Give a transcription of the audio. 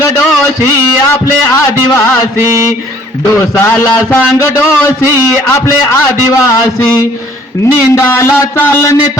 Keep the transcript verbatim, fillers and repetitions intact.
डोशी आपले आदिवासी, डोसाला सांग डोसी आपले आदिवासी, निंदाला चालणे.